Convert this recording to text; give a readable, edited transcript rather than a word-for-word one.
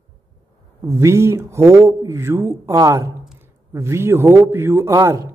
We hope you are. We hope you are.